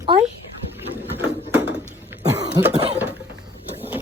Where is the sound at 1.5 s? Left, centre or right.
Centre.